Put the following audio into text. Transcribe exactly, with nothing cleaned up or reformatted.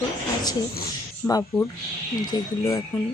আছে বাবুর, যেগুলো এখন।